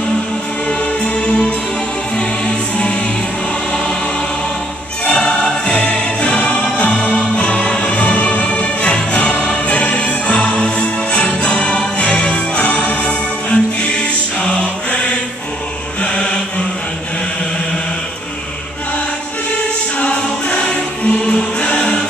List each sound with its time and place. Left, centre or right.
0.7 s music: left
5.0 s music: left
16.0 s chant: left
20.0 s choir: left